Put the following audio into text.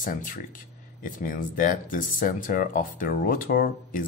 Centric. It means that the center of the rotor is